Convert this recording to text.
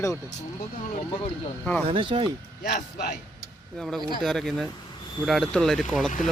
ആണോ? ഇത് നമ്മുടെ കൂട്ടുകാരൊക്കെ ഇന്ന് ഇവിടെ അടുത്തുള്ള ഒരു കുളത്തിൽ.